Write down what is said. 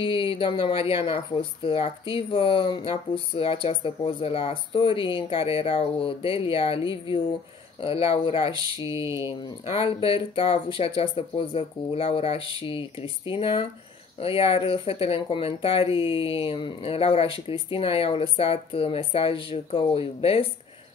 Doamna Mariana a fost activă, a pus această poză la story în care erau Delia, Liviu, Laura și Albert. A avut și această poză cu Laura și Cristina, iar fetele în comentarii, Laura și Cristina, i-au lăsat mesaj că o iubesc.